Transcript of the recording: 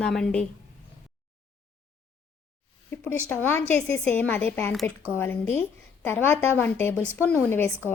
ఇప్పుడు stove on చేసి same అదే ప్యాన్ పెట్టుకోవాలండి. తర్వాత 1 టేబుల్ స్పూన్ నూనె వేసుకోవాలి.